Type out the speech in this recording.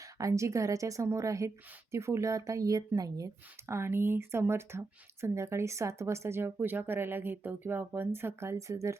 आणि जी घराच्या समोर आहेत ती फुलं आता येत नाही आहेत. आणि समर्थ संध्याकाळी 7 वाजता जेव्हा पूजा करायला घेतो किंवा आपण सकाळचं जर.